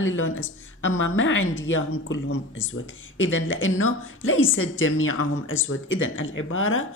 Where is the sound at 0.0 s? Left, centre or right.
Left.